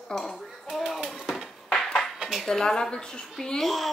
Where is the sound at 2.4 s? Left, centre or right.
Centre.